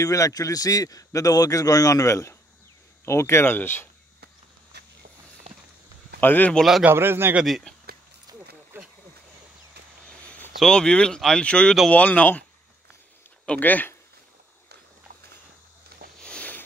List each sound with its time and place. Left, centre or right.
0.0 s a man's voice: left
6.2 s speech: left
6.8 s a man's voice: right
7.7 s a sound: centre
8.7 s vehicle: right
10.0 s a sound: centre
10.6 s speech: centre
13.5 s speech: left
16.2 s a sound: centre